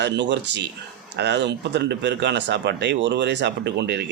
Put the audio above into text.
நுகர்ச்சி, அதாவது 32 பேருக்கான சாப்பாட்டை ஒருவரே சாப்பிட்டு கொண்டு.